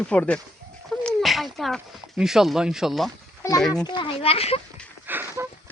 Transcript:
For that. কোনদিন লাগাইতা? ইনশাল্লাহ, ইনশাল্লাহ। লাগাইমু। খাইবা।